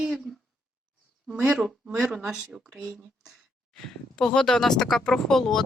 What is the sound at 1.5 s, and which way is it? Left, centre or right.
Speech, centre.